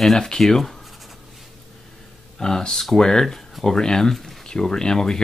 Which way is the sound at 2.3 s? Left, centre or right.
Centre.